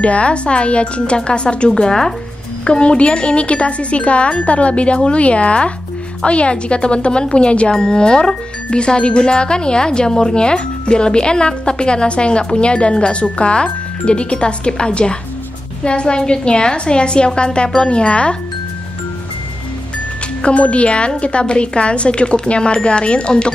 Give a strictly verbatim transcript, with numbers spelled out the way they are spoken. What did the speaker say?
Udah saya cincang kasar juga. Kemudian ini kita sisihkan terlebih dahulu ya. Oh ya, jika teman-teman punya jamur, bisa digunakan ya jamurnya biar lebih enak. Tapi karena saya nggak punya dan nggak suka, jadi kita skip aja. Nah, selanjutnya saya siapkan teflon ya. Kemudian kita berikan secukupnya margarin untuk